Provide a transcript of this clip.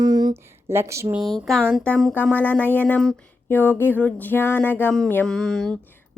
Lakshmikantham కమలనయనం యోగిహృద్ధ్యానగమ్యం.